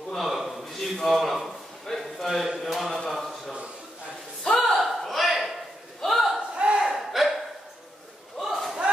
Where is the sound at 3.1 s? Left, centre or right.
Centre.